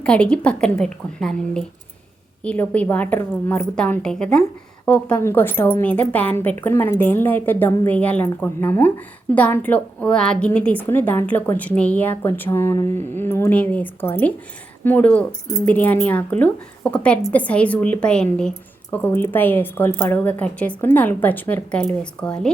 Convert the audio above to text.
కడిగి పక్కన పెట్టుకుంటున్నానండి. ఈలోపు ఈ వాటర్ మరుగుతూ ఉంటాయి కదా, ఇంకో స్టవ్ మీద ప్యాన్ పెట్టుకుని మనం దేనిలో అయితే దమ్ వేయాలనుకుంటున్నామో దాంట్లో ఆ గిన్నె తీసుకుని దాంట్లో కొంచెం నెయ్యి, కొంచెం నూనె వేసుకోవాలి. 3 బిర్యానీ ఆకులు, ఒక పెద్ద సైజు ఉల్లిపాయ అండి, ఒక ఉల్లిపాయ వేసుకోవాలి పొడవుగా కట్ చేసుకుని 4 పచ్చిమిరపకాయలు వేసుకోవాలి.